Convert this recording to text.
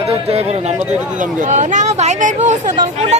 আমরা তো এটা দিলাম। না, আমার ভাই ভাই বলছে তখন কোনটা।